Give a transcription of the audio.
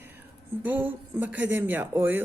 Bu macadamia oil.